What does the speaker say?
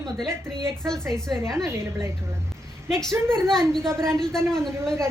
മുതൽ 3XL size വരെയാണ് available ആയിട്ടുള്ളത്. നെക്സ്റ്റ് വൺ വരുന്നത് അൻവിക ബ്രാൻഡിൽ തന്നെ വന്നിട്ടുള്ള ഒരു